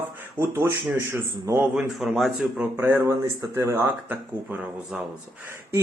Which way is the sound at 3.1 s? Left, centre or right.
Right.